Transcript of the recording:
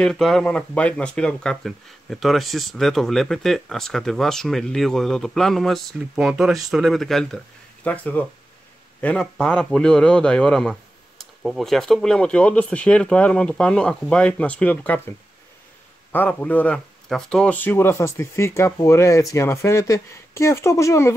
Χέρι του Iron Man ακουμπάει την ασπίδα του Captain. Τώρα εσείς δεν το βλέπετε, ας κατεβάσουμε λίγο εδώ το πλάνο μας. Λοιπόν, τώρα εσείς το βλέπετε καλύτερα. Κοιτάξτε εδώ. Ένα πάρα πολύ ωραίο διόραμα. Και αυτό που λέμε ότι όντως το χέρι του Iron Man το πάνω ακουμπάει την ασπίδα του Captain. Πάρα πολύ ωραία. Και αυτό σίγουρα θα στηθεί κάπου ωραία έτσι για να φαίνεται. Και αυτό, όπως είπαμε,